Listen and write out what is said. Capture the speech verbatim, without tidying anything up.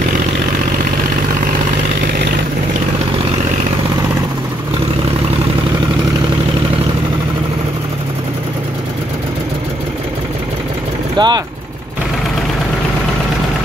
Da.